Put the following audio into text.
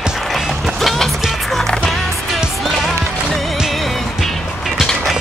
Those cats were fast as lightning.